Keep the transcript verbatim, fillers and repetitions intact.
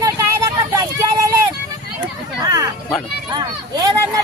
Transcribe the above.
కాయలక్క తగ్గేదే లేదు. ఆ, ఆ, ఏదన్నా.